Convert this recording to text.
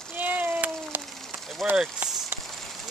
Yay! It works!